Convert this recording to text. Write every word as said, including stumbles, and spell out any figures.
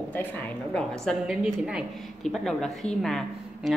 Tay phải nó đỏ dần lên như thế này thì bắt đầu là khi mà.